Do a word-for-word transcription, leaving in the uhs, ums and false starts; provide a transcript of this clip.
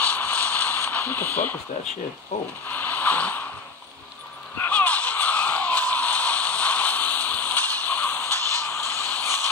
What the fuck is that shit? Oh. Okay.